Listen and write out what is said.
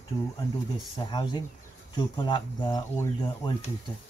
To undo this housing to pull out the old oil filter.